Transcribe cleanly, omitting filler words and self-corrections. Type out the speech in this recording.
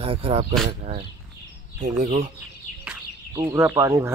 खराब कर रखा है। ये देखो पूरा पानी भरा।